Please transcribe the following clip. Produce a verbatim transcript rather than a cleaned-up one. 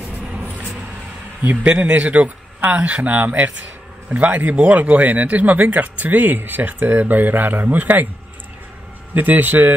Hier binnen is het ook aangenaam, echt. Het waait hier behoorlijk doorheen. En het is maar windkracht twee, zegt de buienradar. Moet eens kijken. Dit is... Uh,